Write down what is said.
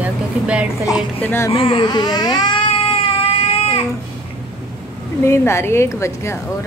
क्योंकि बेड पर लेट के ना हमें गर्मी लगे, नींद आ रही है, 1 बज गया। और।